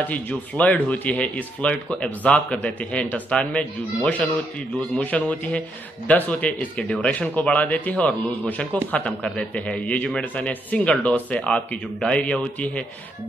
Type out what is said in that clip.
ही जो फ्लूइड होती है इस फ्लूइड को एब्जॉर्ब कर देते हैं इंटेस्टाइन में। जो मोशन होती है, लूज मोशन होती है, 10 होते हैं, इसके ड्यूरेशन को बढ़ा देती है और लूज मोशन को ख़त्म कर देते हैं। ये जो मेडिसिन है सिंगल डोज से आपकी जो डायरिया होती है,